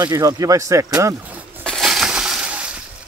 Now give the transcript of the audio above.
Aqui vai secando.